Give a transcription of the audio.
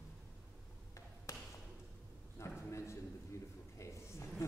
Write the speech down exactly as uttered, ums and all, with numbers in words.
Not to mention the beautiful case.